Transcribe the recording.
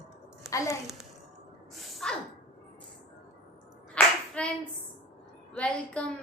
ಅಲ್ಲ. Hi friends, welcome.